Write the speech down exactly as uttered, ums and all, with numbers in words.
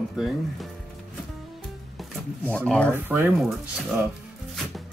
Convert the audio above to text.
Something. Some More art. More framework stuff.